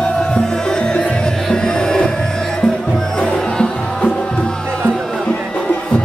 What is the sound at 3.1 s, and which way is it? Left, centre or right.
Music, centre.